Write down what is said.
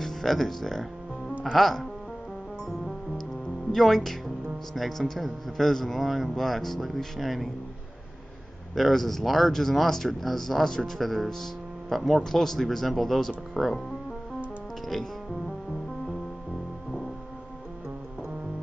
Feathers there. Aha! Yoink! Snag some feathers. The feathers are long and black, slightly shiny. They are as large as ostrich feathers, but more closely resemble those of a crow. Okay.